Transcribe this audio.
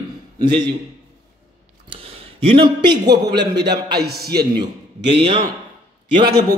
M sezi wi. Youn nan pi gwo pwoblèm medam ayisyèn yo genyen an, yo pa gen.